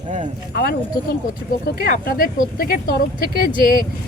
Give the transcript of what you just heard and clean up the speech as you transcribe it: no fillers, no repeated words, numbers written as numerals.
আমার ঊর্ধ্বতন কর্তৃপক্ষকে আপনাদের প্রত্যেকের তরফ থেকে যে